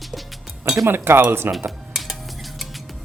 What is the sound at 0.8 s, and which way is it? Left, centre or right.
Speech, right.